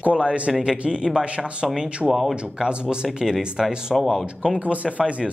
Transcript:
Colar esse link aqui e baixar somente o áudio, caso você queira, extrair só o áudio. Como que você faz isso?